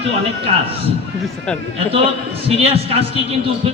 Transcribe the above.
অনেক কাজ, এত সিরিয়াস কাজকে কিন্তু।